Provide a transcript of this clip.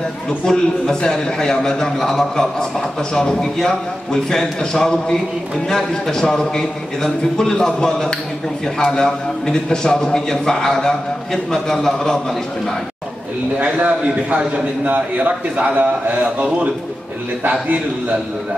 لكل مسائل الحياة، ما دام العلاقات أصبحت تشاركية والفعل تشاركي والناتج تشاركي، إذا في كل الأدوار لازم يكون في حالة من التشاركية الفعالة خدمة لأغراضنا الاجتماعية. الإعلامي بحاجة منا يركز على ضرورة التعديل.